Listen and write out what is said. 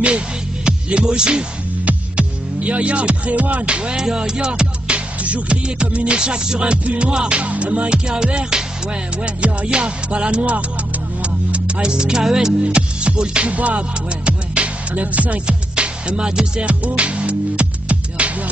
Les mojus. Yo yo, j'ai One, ouais, yo yo. Toujours grillé comme une échaque sur un pull noir. MIKR, ouais, yo yo, pas la noire. ASKN, Paul Toubab, ouais, 9-5, MA2RO.